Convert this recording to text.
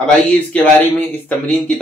अब आइए इसके बारे में, इस तमरीन की।